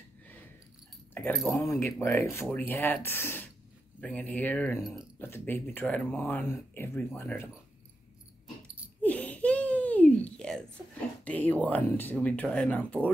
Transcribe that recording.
I gotta go home and get my 40 hats, bring it here and let the baby try them on, every one of them. Yes, day one, she'll be trying on 40.